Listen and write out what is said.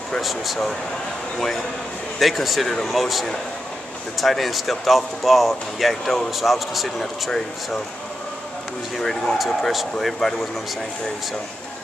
Pressure, so when they considered a motion, the tight end stepped off the ball and yacked over, so I was considering that a trade. So we was getting ready to go into a pressure, but everybody wasn't on the same page. So.